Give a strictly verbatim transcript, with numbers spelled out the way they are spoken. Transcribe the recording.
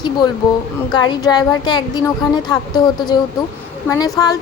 কি বলবো, গাড়ি ড্রাইভারকে একদিন ওখানে থাকতে হতো যেহেতু, মানে ফালতু।